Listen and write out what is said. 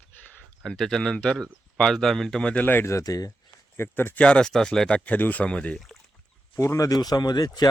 आणि त्याच्यानंतर 5-10 मिनटामध्ये लाईट जाते. एकतर 4च तास लाईट अख्ख्या दिवसामध्ये, पूर्ण दिवसामध्ये.